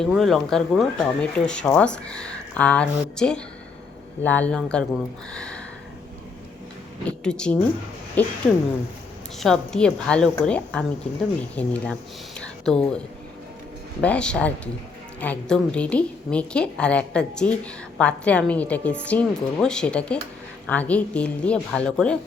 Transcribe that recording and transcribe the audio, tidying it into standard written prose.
গুঁড়ো, লঙ্কার গুঁড়ো, টমেটো সস আর হচ্ছে লাল লঙ্কার গুঁড়ো, একটু চিনি, একটু নুন, সব দিয়ে ভালো করে আমি কিন্তু মেখে নিলাম। তো ব্যাস আর কি, একদম রেডি মেখে। আর একটা যেই পাত্রে আমি এটাকে স্টিম করব সেটাকে আগেই তেল দিয়ে ভালো করে।